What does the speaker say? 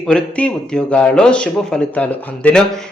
వృత్తి ఉద్యోగాలలో శుభ ఫలితాలు అందిన.